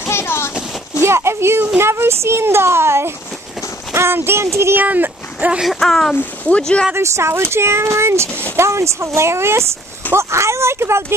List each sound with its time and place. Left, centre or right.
0.1 s a sound: left
1.0 s a child's voice: right
4.7 s speech: right
5.8 s speech: centre
7.0 s speech: right
7.5 s a child's voice: right
10.1 s a child's voice: right